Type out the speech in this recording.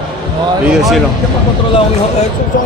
Y decirlo. ¿Qué más controla un hijo?